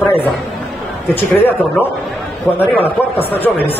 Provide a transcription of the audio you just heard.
Presa, che ci crediate o no, quando arriva la quarta stagione di